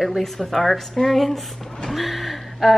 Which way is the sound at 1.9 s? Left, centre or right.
Centre.